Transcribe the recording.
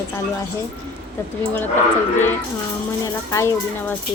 चालू आहे. तर तुम्ही म्हणत असाल की मण्याला काय एवढी नवासी.